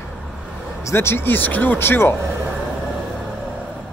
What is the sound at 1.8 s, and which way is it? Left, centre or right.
Speech, left.